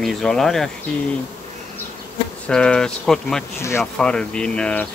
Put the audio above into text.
Izolarea și să scot măcile afară din